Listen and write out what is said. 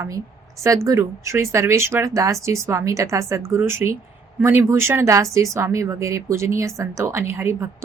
સદગુરુ શ્રી સર્વેશ્વર દાસજી સ્વામી તથા સદગુરુ શ્રી મુનિભૂષણ દાસજી સ્વામી વગેરે પૂજનીય સંતો અને હરિભક્તો.